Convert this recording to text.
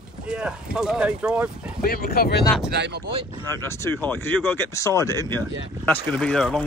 Yeah, okay, drive. We ain't recovering that today, my boy. No, that's too high, because you've got to get beside it, ain't you? Yeah. That's going to be there a long